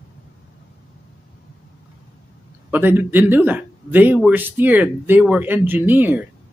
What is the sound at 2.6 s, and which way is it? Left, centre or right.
Speech, centre.